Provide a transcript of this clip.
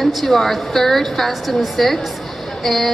To our third Fast in the Six. And